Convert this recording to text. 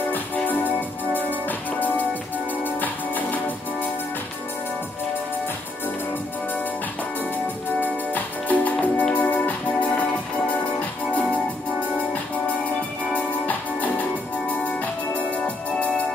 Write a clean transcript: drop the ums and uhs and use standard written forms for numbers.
(no speech)